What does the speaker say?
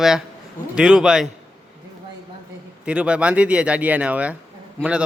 હવે ધીરુભાઈ બાંધી દે જાડિયાને. હવે મને તો.